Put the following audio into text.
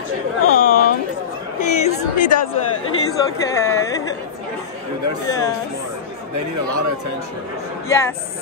Oh, he does it. He's okay. Dude, they're so smart. They need a lot of attention. Yes.